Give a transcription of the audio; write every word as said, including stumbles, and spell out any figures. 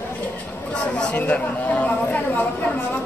涼しいんだろうな。